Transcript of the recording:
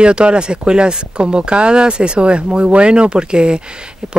Todas las escuelas convocadas, eso es muy bueno porque